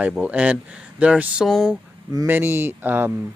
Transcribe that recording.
Bible. And there are so many